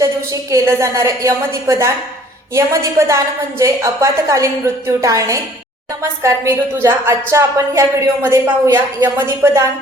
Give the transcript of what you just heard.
दिवशी केलं जाणारं यमदीपदान. यमदीपदान म्हणजे आपत्कालीन मृत्यू टाळणे. नमस्कार, मी ऋतुजा. आजच्या आपण या व्हिडिओमध्ये पाहूया यमदीपदान.